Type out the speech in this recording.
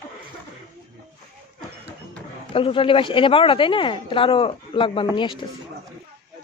তাহলে টোটালি 22, এটা 12টা তাই না? তাহলে আরো লাগবে, আমি নিয়ে আসতেছি।